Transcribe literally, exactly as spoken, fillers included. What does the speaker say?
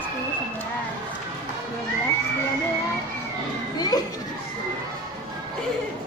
Sepuluh, sebelas, dua belas, tiga belas.